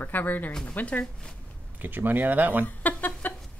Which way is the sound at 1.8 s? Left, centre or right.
Right.